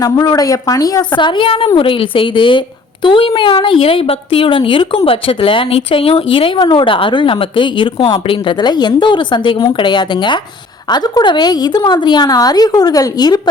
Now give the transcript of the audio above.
நம்மளுடைய பணியை சரியான முறையில் செய்து தூய்மையான இறை பக்தியுடன் இருக்கும் பட்சத்துல நிச்சயம் இறைவனோட அருள் நமக்கு இருக்கும் அப்படின்றதுல எந்த ஒரு சந்தேகமும் கிடையாதுங்க. அது கூடவே இது மாதிரியான அறிகுறிகள்.